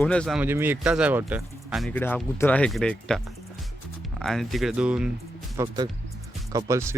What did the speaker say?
कोणच ना, म्हणजे मी एकटाच आहे वाटतं. आणि इकडे हा कुत्रा आहे इकडे एकटा आणि तिकडे दोन फक्त कपल्स.